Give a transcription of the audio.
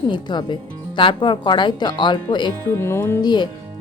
নিতে হবে। তারপর কড়াইতে অল্প একটু নুন দিয়ে।